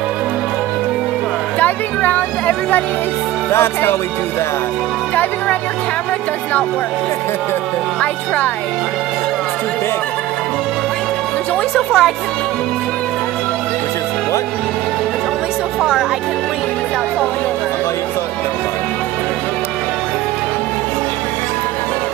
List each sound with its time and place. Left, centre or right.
1.6 s speech: left
3.5 s music: left
11.7 s speech: centre
15.8 s speech: centre